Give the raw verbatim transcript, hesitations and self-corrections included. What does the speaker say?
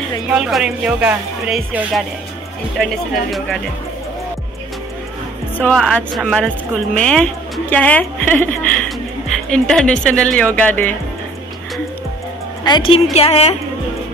Call Karim yoga. Today is yoga day, International Yoga Day. So आज हमारा school में क्या है? International yoga day. अरे थीम क्या है?